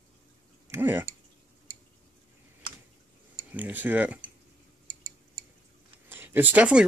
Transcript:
Oh yeah. You see that? It's definitely